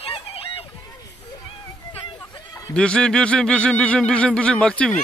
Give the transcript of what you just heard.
Бежим, бежим, бежим, бежим, бежим, бежим, активнее.